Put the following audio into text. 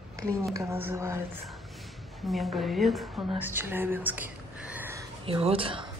Клиника называется Мегавет у нас в Челябинске. И вот.